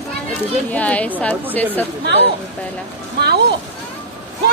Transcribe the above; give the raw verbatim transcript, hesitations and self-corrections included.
ही आहे सातशे सत्तर रुपयाला. माऊ.